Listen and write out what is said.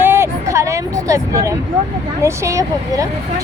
Kalem tutabilirim. Ne şey yapabilirim.